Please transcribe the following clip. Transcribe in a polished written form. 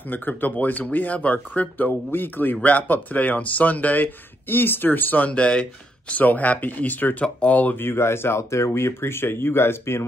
From the Crypto Boyz, and we have our crypto weekly wrap up today on Sunday, Easter Sunday. So happy Easter to all of you guys out there. We appreciate you guys being